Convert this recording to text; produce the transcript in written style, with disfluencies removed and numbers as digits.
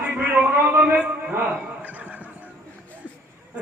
ભાઈ રોકડો તમે. હા.